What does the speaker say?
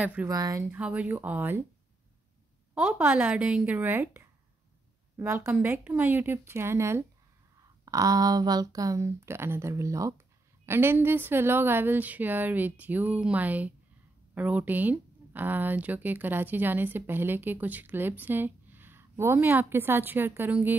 Everyone, how are you all? Hope all are doing great. Welcome back to my YouTube channel. Welcome to another vlog. And in this vlog I will share with you my routine, जो कि कराची जाने से पहले के कुछ clips हैं, वो मैं आपके साथ शेयर करूंगी।